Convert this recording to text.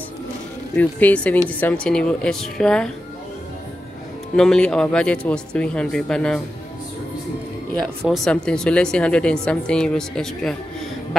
We'll pay 70 something euro extra. Normally our budget was 300, but now, yeah, 4 something. So let's say 100 and something euros extra.